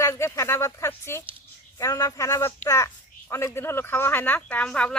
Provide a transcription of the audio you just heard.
আজকে ফেনা ভাত খাচ্ছি, কেননা ফেনা ভাতটা অনেকদিন হলো খাওয়া হয় না, তাই আমি ভাবলাম।